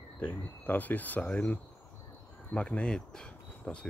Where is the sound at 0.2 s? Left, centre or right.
Left.